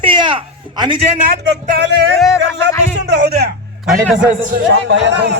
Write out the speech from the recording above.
या आणि जे नाथ भक्त आले त्यांना बसून राहू द्या. आणि तसंच श्याम भाई.